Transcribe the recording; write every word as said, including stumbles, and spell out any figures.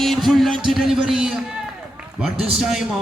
Full length delivery, but this time.